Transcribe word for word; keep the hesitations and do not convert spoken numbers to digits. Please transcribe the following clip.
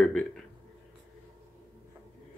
Bit.